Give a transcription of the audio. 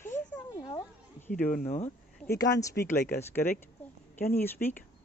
He don't know. He don't know. He can't speak like us, correct? Can he speak?